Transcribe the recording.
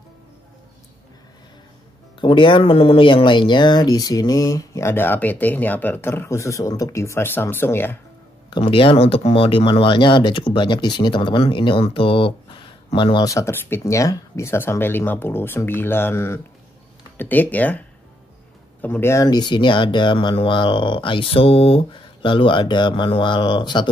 Kemudian menu-menu yang lainnya di sini ada APT, ini aperture khusus untuk device Samsung ya. Kemudian untuk mode manualnya ada cukup banyak di sini teman-teman. Ini untuk manual shutter speednya bisa sampai 59 detik ya. Kemudian di sini ada manual ISO, lalu ada manual 1